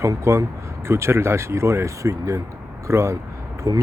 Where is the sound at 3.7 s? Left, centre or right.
Right.